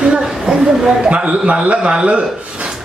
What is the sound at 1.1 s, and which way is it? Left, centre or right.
A man's voice, right.